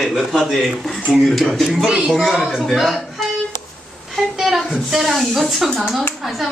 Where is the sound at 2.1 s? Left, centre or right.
Centre.